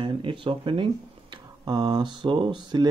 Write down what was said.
And it's opening. So select.